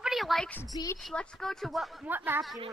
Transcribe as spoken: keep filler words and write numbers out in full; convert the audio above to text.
Nobody likes beach. Let's go to what what map do you want?